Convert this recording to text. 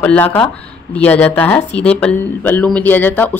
पल्ला का लिया जाता है, सीधे पल्लू में लिया जाता है।